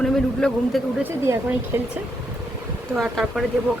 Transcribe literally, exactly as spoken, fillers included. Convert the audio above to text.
Minute উঠলো, ঘুম থেকে উঠেছে, দিয়ে এখন এই খেলছে। তো আর তারপরে দেবো।